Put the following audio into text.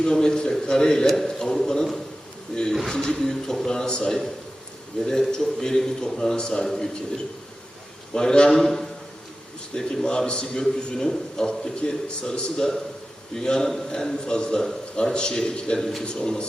Kilometre kare ile Avrupa'nın ikinci büyük toprağına sahip ve de çok verimli toprağına sahip bir ülkedir. Bayrağının üstteki mavisi gökyüzünü, alttaki sarısı da dünyanın en fazla ayçiçeği ekilen ülkesi olması.